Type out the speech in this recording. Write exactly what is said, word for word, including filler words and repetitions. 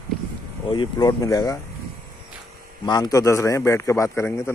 और ये प्लॉट मिलेगा, मांग तो दस रहे हैं, बैठ के बात करेंगे तो।